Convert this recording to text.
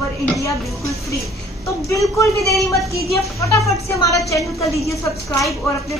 India बिल्कुल free. तो बिल्कुल भी देरी मत कीजिए, फटाफट से हमारा चैनल कर लीजिए सब्सक्राइब और अपने।